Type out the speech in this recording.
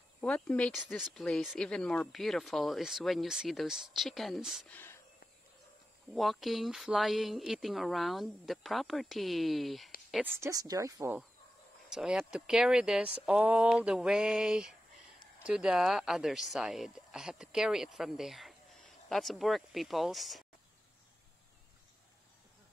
What makes this place even more beautiful is when you see those chickens walking, flying, eating around the property. It's just joyful. So I have to carry this all the way to the other side. I have to carry it from there. Lots of work, peoples.